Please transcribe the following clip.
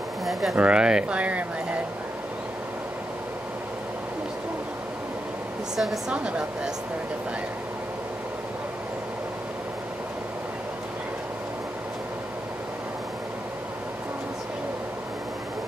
And I've got the fire in my head. He sung a song about this, the Ring of Fire.